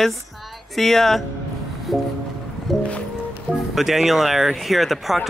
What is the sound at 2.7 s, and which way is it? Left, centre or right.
Music, centre.